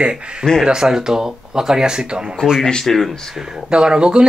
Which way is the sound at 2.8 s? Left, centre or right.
Centre.